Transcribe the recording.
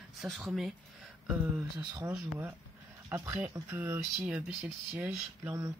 Ça se remet, ça se range, ouais. Après, on peut aussi baisser le siège. Là, on monte.